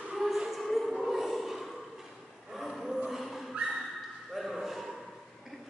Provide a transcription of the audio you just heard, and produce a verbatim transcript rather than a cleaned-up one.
You're such a good boy. Good boy. Good boy.